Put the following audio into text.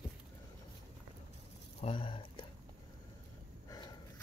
와.